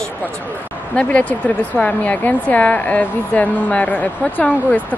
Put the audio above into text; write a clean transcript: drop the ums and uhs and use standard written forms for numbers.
pociąg. Na bilecie, który wysłała mi agencja, widzę numer pociągu. Jest to